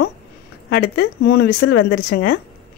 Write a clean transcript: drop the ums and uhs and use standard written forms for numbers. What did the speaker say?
அடுத்து 3 விசில் வந்துருச்சுங்க.